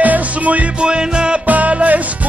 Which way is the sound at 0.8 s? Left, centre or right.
Right.